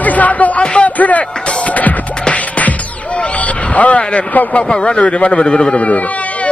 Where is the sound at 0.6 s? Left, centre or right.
Left.